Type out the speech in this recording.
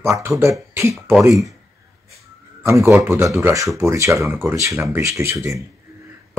পার্থদার ঠিক পরেই আমি গল্প দাদুর আসর পরিচালনা করেছিলাম বেশ কিছুদিন।